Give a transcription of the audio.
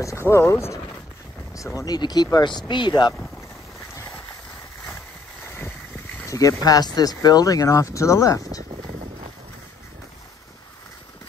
It's closed, so we'll need to keep our speed up to get past this building and off to the left.